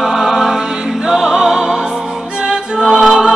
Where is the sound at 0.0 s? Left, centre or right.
Centre.